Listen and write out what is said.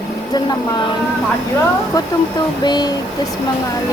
Diyan naman, kutong tubig, tas mga.